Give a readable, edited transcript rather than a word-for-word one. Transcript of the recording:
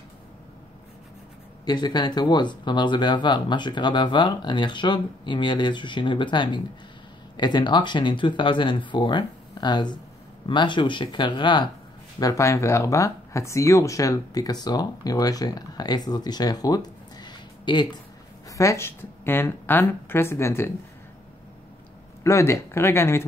יש לי כאן את ה-was, כלומר זה בעבר. מה שקרה בעבר, אני אחשוד אם יהיה לי איזשהו שינוי בטיימינג. At an auction in 2004, אז משהו שקרה ב-2004, הציור של פיקאסו, אני רואה שה-S הזאת היא שייכות, it fetched an unprecedented. לא יודע, כרגע אני.